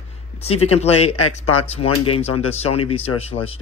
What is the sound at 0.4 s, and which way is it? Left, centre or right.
Speech, centre.